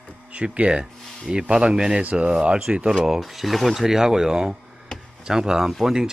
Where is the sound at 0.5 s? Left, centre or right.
Right.